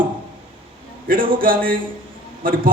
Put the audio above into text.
ఎడవగానే మరి.